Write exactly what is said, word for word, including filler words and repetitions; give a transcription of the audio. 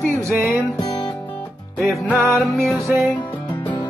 Confusing, if not amusing.